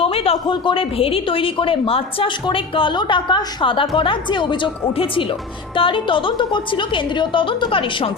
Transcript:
জমি দখল করে ভেড়ি তৈরি করে মাছ চাষ করে কালো টাকা সাদা করার যে অভিযোগ উঠেছিল, তারই তদন্ত করছিল কেন্দ্রীয় তদন্তকারী সংস্থা।